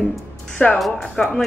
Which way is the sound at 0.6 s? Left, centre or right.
Left.